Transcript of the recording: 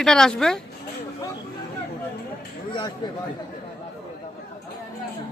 Litre আসবে?